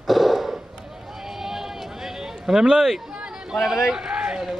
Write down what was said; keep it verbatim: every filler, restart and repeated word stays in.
And Emily! Come on, Emily.